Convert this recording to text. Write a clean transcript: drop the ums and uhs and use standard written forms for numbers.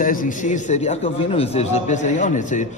He sees that Yaakov Avinu is a bizayon. It's a